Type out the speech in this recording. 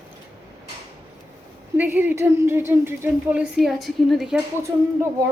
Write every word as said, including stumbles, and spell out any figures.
দেখি return return return policy আছে কিনা দেখি। আর প্রচণ্ড বড়।